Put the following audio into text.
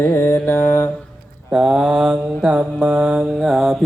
นะ ตัง ธัมมัง อภ